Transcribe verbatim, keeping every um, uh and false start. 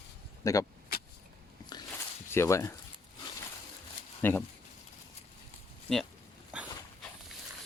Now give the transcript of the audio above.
นะครับ เสียบไว้ นี่ครับ เนี่ย